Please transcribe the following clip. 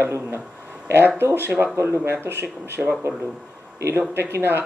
পারলুম না, এত সেবা করলুম, এত সেবা করলুম, এই লোকটা কিনা।